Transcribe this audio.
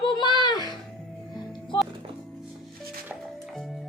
বৌমা।